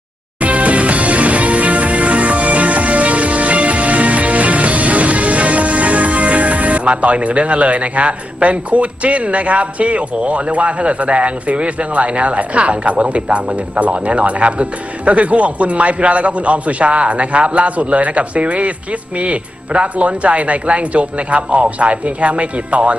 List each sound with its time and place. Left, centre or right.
0.4 s music: right